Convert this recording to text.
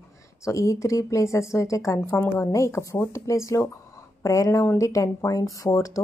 So ఈ 3 places అయితే కన్ఫామ్గా ఉన్నాయి. ఇక ఫోర్త్ ప్లేస్లో ప్రేరణ ఉంది 10.4తో.